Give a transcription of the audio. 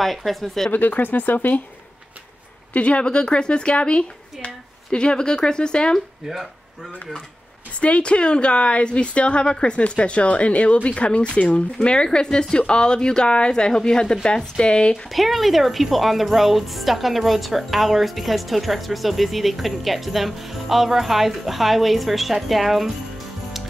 Quiet Christmas. Have a good Christmas, Sophie? Did you have a good Christmas, Gabby? Yeah. Did you have a good Christmas, Sam? Yeah, really good. Stay tuned, guys. We still have our Christmas special, and it will be coming soon. Merry Christmas to all of you guys. I hope you had the best day. Apparently, there were people on the roads, stuck on the roads for hours because tow trucks were so busy they couldn't get to them. All of our highways were shut down.